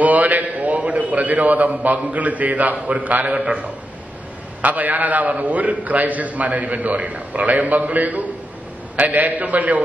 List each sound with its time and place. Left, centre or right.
0.0 s a sound: right
0.8 s a man's voice: right
3.3 s a man's voice: right
4.6 s a man's voice: right